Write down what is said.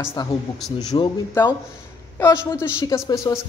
Gastar Robux no jogo. Então, eu acho muito chique as pessoas que